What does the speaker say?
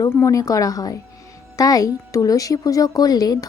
মনে করা হয়। তাই তুলসী পুজো করলে।